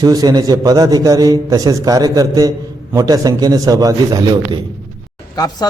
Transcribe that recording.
शिवसेनेचे पदाधिकारी तसेच कार्यकर्ते मोठ्या संख्येने सहभागी झाले होते. कापसा.